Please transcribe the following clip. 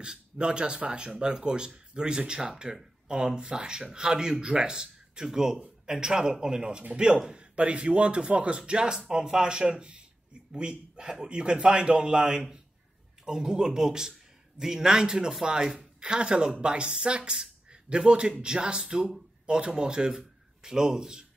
Not just fashion, but of course there is a chapter on fashion. How do you dress to go and travel on an automobile? But if you want to focus just on fashion, you can find online on Google Books the 1905 catalog by Saks devoted just to automotive clothes.